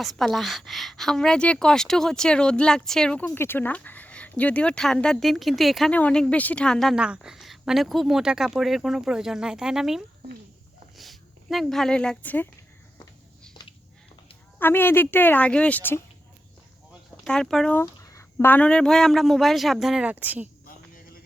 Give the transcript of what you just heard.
গাছপালা। আমরা যে কষ্ট হচ্ছে, রোদ লাগছে এরকম কিছু না, যদিও ঠান্ডার দিন, কিন্তু এখানে অনেক বেশি ঠান্ডা না, মানে খুব মোটা কাপড়ের কোনো প্রয়োজন নাই, তাই না মিম? অনেক ভালোই লাগছে। আমি এই দিকটা এর আগেও এসেছি, তারপরও বানরের ভয়ে আমরা মোবাইল সাবধানে রাখছি।